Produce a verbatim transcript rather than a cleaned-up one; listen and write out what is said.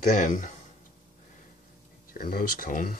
Then your nose cone.